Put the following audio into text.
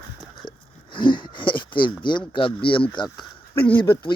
Ей ти, бімка, бімка. Мені би твої.